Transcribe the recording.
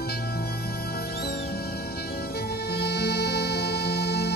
(no speech)